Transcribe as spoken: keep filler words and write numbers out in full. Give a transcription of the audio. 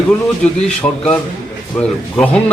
এগুলো যদি সরকার গ্রহণ।